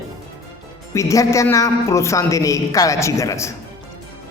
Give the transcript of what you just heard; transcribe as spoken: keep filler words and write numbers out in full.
विद्यार्थ्यांना प्रोत्साहन देणे काळाची गरज.